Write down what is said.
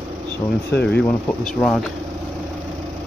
So in theory, when I put this rag